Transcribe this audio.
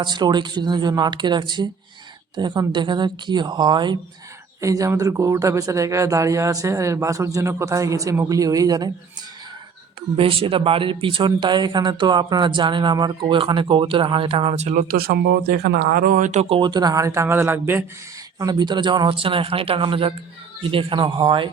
ছিল ওরে কিছুদিনের জন্য আটকে রাখছি। তো এখন দেখা যাক কি হয়। এই যে আমাদের গরুটা বেচারা একা দাঁড়িয়ে আছে, আর এর বাছুর জন্য কোথায় গেছে মুগলি ওই জানে। তো বেশ, এটা বাড়ির পিছনটায়। এখানে তো আপনারা জানেন আমার ওখানে কবুতরের হাঁড়ি টাঙানো ছিল। তো সম্ভবত এখানে আরও হয়তো কবুতরের হাঁড়ি টাঙাতে লাগবে, কারণ ভিতরে যখন হচ্ছে না এখানেই টাঙানো যাক, যদি এখানে হয়।